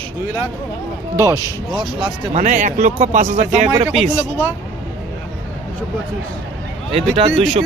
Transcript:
2 লাখ 10। 10 লাস্টে। মানে 1,05,000 টাকা করে পিস। এই দুটা 200।